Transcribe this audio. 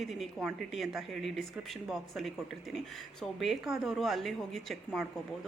Quantity ಅಂತ ಹೇಳಿ description ಬಾಕ್ಸಲ್ಲಿ ಕೊಟ್ಟಿರ್ತೀನಿ. ಸೊ ಬೇಕಾದವರು ಅಲ್ಲೇ ಹೋಗಿ ಚೆಕ್ ಮಾಡ್ಕೋಬೋದು.